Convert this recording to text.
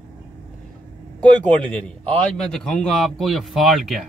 कोई कोड नहीं दे रही। आज मैं दिखाऊंगा आपको ये फॉल्ट क्या है।